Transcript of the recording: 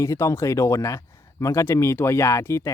ที่ต้อมเคยโดนนะ มันก็จะมีตัวยาที่แต